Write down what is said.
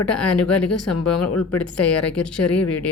ആനുകാലിക സംഭവങ്ങൾ ഉൾപ്പെടുത്തി തയ്യാറാക്കിയ ഒരു ചെറിയ വീഡിയോ.